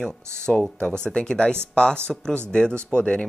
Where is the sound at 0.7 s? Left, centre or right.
Centre.